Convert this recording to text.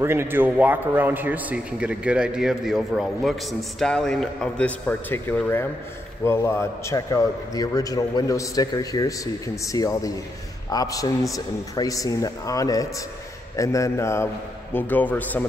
We're going to do a walk around here so you can get a good idea of the overall looks and styling of this particular Ram. We'll check out the original window sticker here so you can see all the options and pricing on it. And then we'll go over some of